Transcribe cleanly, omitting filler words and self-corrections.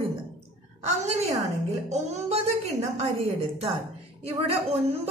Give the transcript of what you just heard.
അങ്ങനെയാണെങ്കിൽ 9 കിണ്ണം അരിയെടുത്താൽ ഇവിടെ 9.